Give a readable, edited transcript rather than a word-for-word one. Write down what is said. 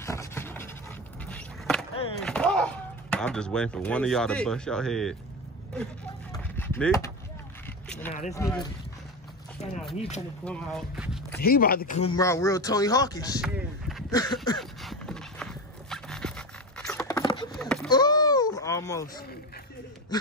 I'm just waiting for one of y'all to bust your head. Me? Nah, this nigga. Nah, he's gonna come out. He about to come out real Tony Hawkish. Ooh, almost.